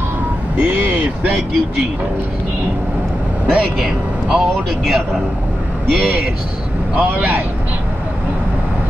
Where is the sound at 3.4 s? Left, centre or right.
Centre.